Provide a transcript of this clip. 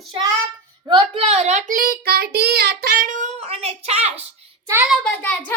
શાક, રોટલો, રોટલી, કઢી, અથાણું અને છાશ. ચાલો બધા.